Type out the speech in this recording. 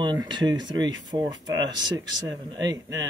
1, 2, 3, 4, 5, 6, 7, 8, 9,